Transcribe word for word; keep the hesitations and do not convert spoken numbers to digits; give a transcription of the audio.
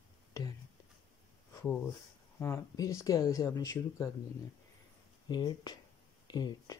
Ten four, हाँ फिर इसके आगे से आपने शुरू कर देना है एट एट।